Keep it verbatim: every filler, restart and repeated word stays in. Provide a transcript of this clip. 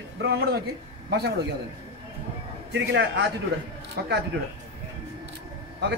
Bro അങ്ങോട്ട് നോക്കി, മാഷ് അങ്ങോട്ട് നോക്കി. അതെ, ചിരിക്കില്ല, ആറ്റിറ്റ്യൂഡ്, പക്ക ആറ്റിറ്റ്യൂഡ്. ഓക്കെ.